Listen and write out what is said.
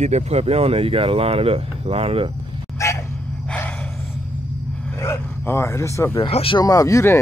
Get that puppy on there, you got to line it up, line it up. All right, it's up there. Hush your mouth. You didn't.